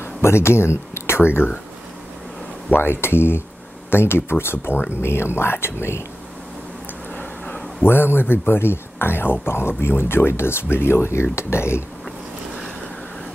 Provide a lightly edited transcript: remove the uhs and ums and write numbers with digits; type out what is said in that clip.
But again, Trigger YT, thank you for supporting me and watching me. Well, everybody, I hope all of you enjoyed this video here today.